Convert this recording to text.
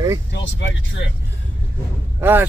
Tell us about your trip.